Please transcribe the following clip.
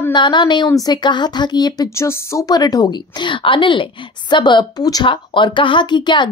नाना ने उनसे कहा था कि ये पिक्चर सुपरहिट होगी। अनिल ने सब पूछा और कहा कि क्या